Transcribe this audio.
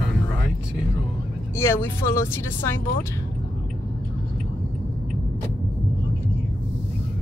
Turn right here or? Yeah, we follow, see the signboard?